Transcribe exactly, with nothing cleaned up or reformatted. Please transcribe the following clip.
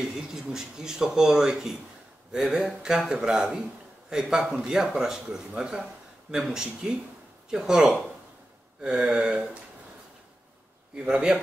Της μουσικής στο χώρο εκεί. Βέβαια, κάθε βράδυ θα υπάρχουν διάφορα συγκροτήματα με μουσική και χορό. Ε, η βραδιά.